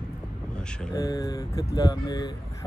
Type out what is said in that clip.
ما شاء الله. ܟܬܠܗ ܡܝ